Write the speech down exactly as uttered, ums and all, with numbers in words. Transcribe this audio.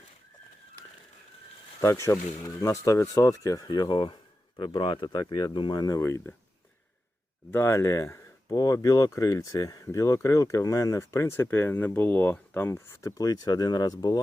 Так, щоб на сто відсотків його прибрати, так, я думаю, не вийде. Далі, по білокрильці. Білокрилки в мене, в принципі, не було. Там в теплиці один раз була.